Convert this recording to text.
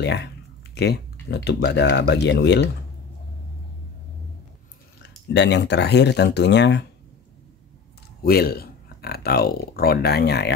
Ya. Oke, penutup pada bagian wheel. Dan yang terakhir tentunya wheel atau rodanya ya.